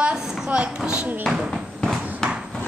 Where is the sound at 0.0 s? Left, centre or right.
Right.